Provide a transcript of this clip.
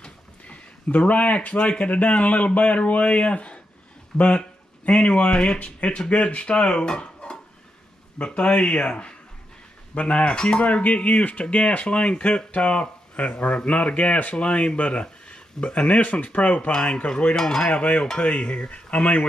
The racks they could have done a little better with, but anyway, it's a good stove. But now if you ever get used to gasoline cooktop, or not a gasoline, but and this one's propane because we don't have LP here. I mean, we